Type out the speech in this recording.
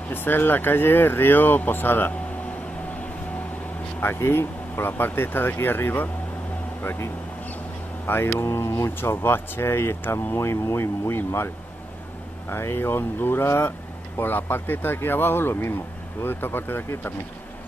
Esa es la calle Río Posada. Aquí, por la parte esta de aquí arriba, por aquí, hay muchos baches y está muy, muy, muy mal. Hay Honduras, por la parte esta de aquí abajo lo mismo. Toda esta parte de aquí también.